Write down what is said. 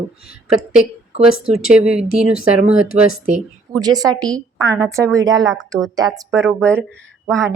प्रत्येक वस्तूचे विधीनुसार महत्त्व असते. पूजेसाठी पानाचा विडा लागतो, त्याचबरोबर वाहण्या.